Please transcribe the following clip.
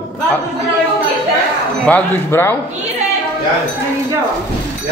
Walduś brał? Ja nie widziałam.